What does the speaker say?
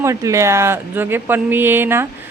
म्हटल्या जोगे पण मी ये ना.